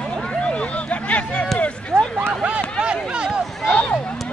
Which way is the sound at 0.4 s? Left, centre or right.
Left.